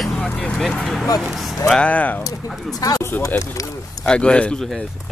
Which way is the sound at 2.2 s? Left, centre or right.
Left.